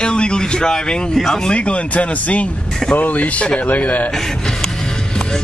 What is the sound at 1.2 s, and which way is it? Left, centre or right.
Speech, centre.